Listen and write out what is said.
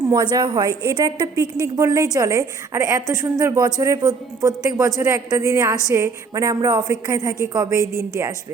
মজাও হয়। এটা একটা পিকনিক বললেই চলে। আর এত সুন্দর বছরে প্রত্যেক বছরে একটা দিনে আসে, মানে আমরা অপেক্ষায় থাকি কবে এই দিনটি আসবে।